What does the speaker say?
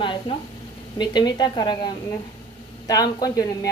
ማለት ነው። ሚጥሚጣ በጣም ቆንጆ ነው።